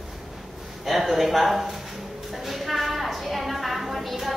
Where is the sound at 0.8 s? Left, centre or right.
Centre.